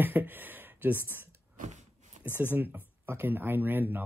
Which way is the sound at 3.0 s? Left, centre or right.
Right.